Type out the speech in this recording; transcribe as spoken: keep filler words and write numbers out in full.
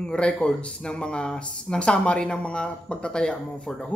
records ng mga ng summary ng mga pagtataya mo for the